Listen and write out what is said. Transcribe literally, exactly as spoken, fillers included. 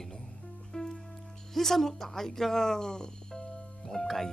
咯。犧牲好大㗎。我唔介意。